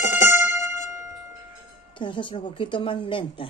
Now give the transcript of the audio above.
Entonces hacer un poquito más lenta.